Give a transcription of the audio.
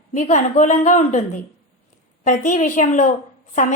మీకు అనుకూలంగా ఉంటుంది. ప్రతి విషయంలో సమయం.